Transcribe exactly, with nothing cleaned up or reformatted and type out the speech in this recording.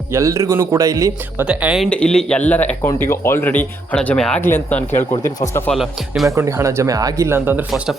ಎಲ್ರಿಗೂ ಕೂಡ ಇಲ್ಲಿ ಮತ್ತು ಆ್ಯಂಡ್ ಇಲ್ಲಿ ಎಲ್ಲರ ಅಕೌಂಟಿಗೂ ಆಲ್ರೆಡಿ ಹಣ ಜಮೆ ಆಗಲಿ ಅಂತ ನಾನು ಕೇಳ್ಕೊಡ್ತೀನಿ. First of all, ನಿಮ್ಮ ಅಕೌಂಟಿಗೆ ಹಣ ಜಮೆ ಆಗಿಲ್ಲ ಅಂತಂದರೆ ಫಸ್ಟ್ ಆಫ್.